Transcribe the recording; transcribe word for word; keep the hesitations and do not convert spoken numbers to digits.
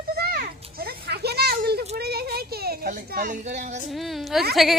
ওটা থাকে না, উল্টে পড়ে যায় সাইকেল। হুম, ওই থেকে।